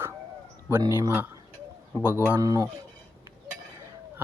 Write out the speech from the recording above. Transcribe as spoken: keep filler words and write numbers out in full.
બંનેમાં ભગવાનનો.